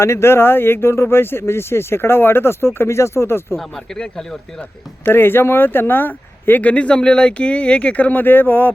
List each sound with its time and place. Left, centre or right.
0.0 s speech: left
3.9 s speech: centre
5.0 s speech: left